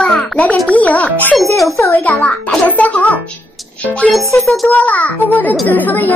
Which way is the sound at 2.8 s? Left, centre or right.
Left.